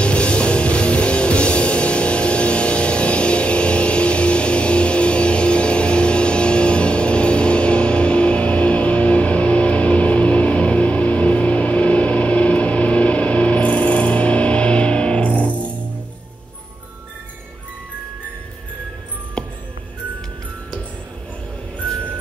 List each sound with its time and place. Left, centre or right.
0.0 s music: left
15.4 s music: right